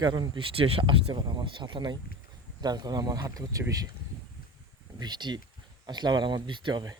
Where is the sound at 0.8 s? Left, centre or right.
Right.